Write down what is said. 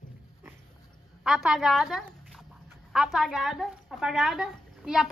Apagada, apagada, apagada e apagada.